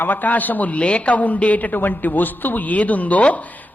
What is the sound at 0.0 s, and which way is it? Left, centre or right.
Speech, left.